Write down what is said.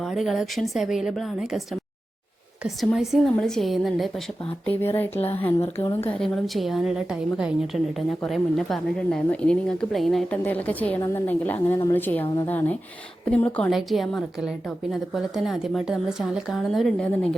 ഒരുപാട് collections available ആണ്. Customising നമ്മൾ ചെയ്യുന്നുണ്ട്. പക്ഷേ പാർട്ടി വെയർ ആയിട്ടുള്ള ഹാൻഡ് വർക്കുകളും കാര്യങ്ങളും ചെയ്യാനുള്ള ടൈം കഴിഞ്ഞിട്ടുണ്ട് കേട്ടോ. ഞാൻ കുറേ മുന്നേ പറഞ്ഞിട്ടുണ്ടായിരുന്നു. ഇനി നിങ്ങൾക്ക് പ്ലെയിൻ ആയിട്ട് എന്തെങ്കിലുമൊക്കെ ചെയ്യണമെന്നുണ്ടെങ്കിൽ അങ്ങനെ നമ്മൾ ചെയ്യാവുന്നതാണ്. അപ്പോൾ നമ്മൾ കോൺടാക്ട് ചെയ്യാൻ മറക്കല്ലേ കേട്ടോ. പിന്നെ അതുപോലെ തന്നെ ആദ്യമായിട്ട് നമ്മുടെ ചാനൽ കാണുന്നവരുണ്ടെന്നുണ്ടെങ്കിൽ